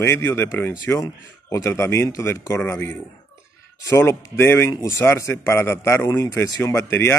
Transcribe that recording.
Medio de prevención o tratamiento del coronavirus. Solo deben usarse para tratar una infección bacteriana.